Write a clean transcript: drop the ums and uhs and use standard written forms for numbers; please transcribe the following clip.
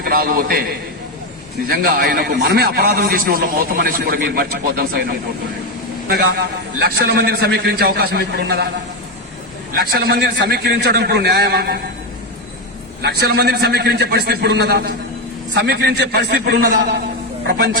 రాకపోతే నిజంగా ఆయనకు మనమే అపరాధం చేసిన వాళ్ళం అవుతామనేసి కూడా మీరు మర్చిపోద్దని సార్ నేను కోరుతున్నాను. లక్షల మందిని సమీకరించే అవకాశం ఇప్పుడు ఉన్నదా? లక్షల మందిని సమీకరించడం ఇప్పుడు న్యాయమా? లక్షల మందిని సమీకరించే పరిస్థితి ఇప్పుడు ఉన్నదా? సమీకరించే పరిస్థితి ఇప్పుడు ఉన్నదా? ప్రపంచ.